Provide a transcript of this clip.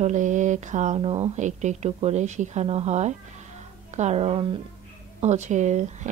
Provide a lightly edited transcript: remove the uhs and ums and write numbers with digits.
আসলে খাওয়ানো একটু একটু করে শেখানো হয়, কারণ হচ্ছে।